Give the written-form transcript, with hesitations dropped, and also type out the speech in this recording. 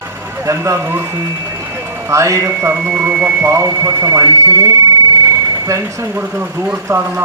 എന്താ ദൂർത്ത്? 1600 രൂപ പാവപ്പെട്ട മനുഷ്യന് പെൻഷൻ കൊടുക്കുന്ന ദൂർത്താണെന്നാണ്.